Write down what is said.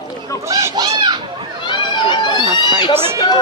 Oh, cripes.